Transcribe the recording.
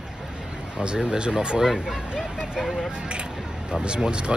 Mal sehen, welche noch folgen. Da müssen wir uns dran.